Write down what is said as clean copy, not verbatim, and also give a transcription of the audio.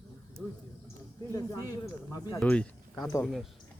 দুই। কাতল।